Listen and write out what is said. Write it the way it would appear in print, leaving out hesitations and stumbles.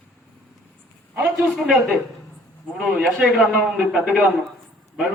అలా చూసుకుంటూ వెళ్తే ఇప్పుడు యెషయా గ్రంథం ఉంది, పెద్ద గ్రంథం. బైబిల్.